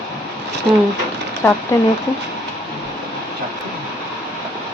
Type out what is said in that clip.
হুম, চারটে নেছে। চারটে।